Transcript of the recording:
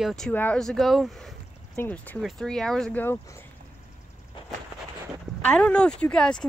2 hours ago. I think it was 2 or 3 hours ago. I don't know if you guys can